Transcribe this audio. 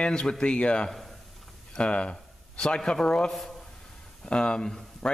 With the side cover off. Right.